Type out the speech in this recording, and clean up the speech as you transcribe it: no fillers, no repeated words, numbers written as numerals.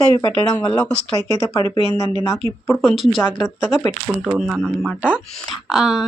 అవి పెట్టడం వల్ల ఒక స్ట్రైక్ అయితే పడిపోయిందండి నాకు. ఇప్పుడు కొంచెం జాగ్రత్తగా పెట్టుకుంటూ ఉన్నాను అనమాట.